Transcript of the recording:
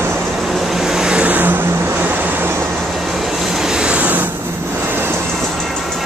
(no speech)